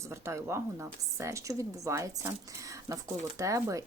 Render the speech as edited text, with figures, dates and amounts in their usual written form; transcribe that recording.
Звертай увагу на все, що відбувається навколо тебе.